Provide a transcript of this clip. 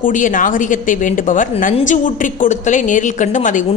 கூடிய நாகரிகத்தை வேண்டுபவர் நஞ்சு ஊற்றிக் கொடுத்தலை நேரில் கண்டும் அதை.